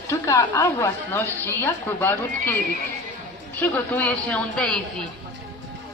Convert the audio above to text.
A własności Jakuba Rutkiewicz. Przygotuje się Daisy.